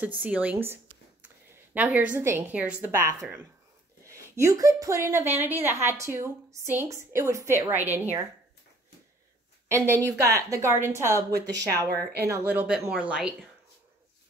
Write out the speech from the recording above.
Ceilings. Now here's the thing. Here's the bathroom. You could put in a vanity that had two sinks. It would fit right in here. And then you've got the garden tub with the shower and a little bit more light.